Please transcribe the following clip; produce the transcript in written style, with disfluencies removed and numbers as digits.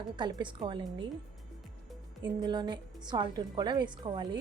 బాగా కలిపేసుకోవాలండి. ఇందులోనే సాల్ట్ని కూడా వేసుకోవాలి.